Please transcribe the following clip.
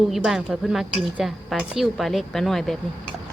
ลูกอยู่บ้านข่อยเพิ่นมากินจ้ะปลาซิวปลาเล็กปลาน้อยแบบนี้